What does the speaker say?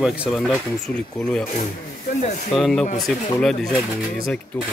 Bakisa bandako mosusu likolo ya oyo. Tala ndako se pola deja boye, eza kitoko.